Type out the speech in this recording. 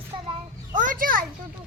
ઓ જો હલતું.